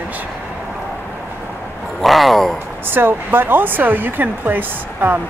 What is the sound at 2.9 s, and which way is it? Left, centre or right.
Speech, right.